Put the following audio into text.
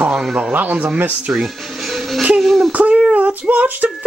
Kong, though. That one's a mystery. Kingdom clear, let's watch the